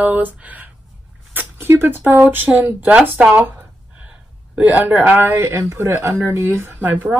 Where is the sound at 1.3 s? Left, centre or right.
Right.